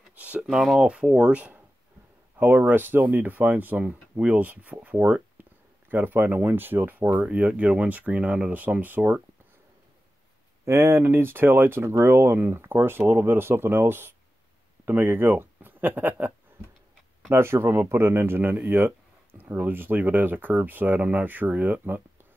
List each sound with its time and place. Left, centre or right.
0.1 s speech: centre
10.6 s speech: right